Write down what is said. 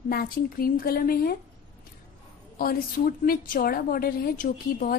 Matching cream colour में है और इस सूट में चौड़ा बॉर्डर है जो कि बहुत।